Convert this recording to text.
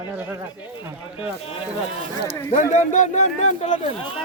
দেন দেন দেন দেন দেন, দেন।